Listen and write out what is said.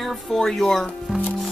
For your.